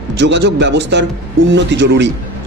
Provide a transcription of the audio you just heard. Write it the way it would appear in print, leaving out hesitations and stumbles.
যোগাযোগ ব্যবস্থার উন্নতি জরুরি।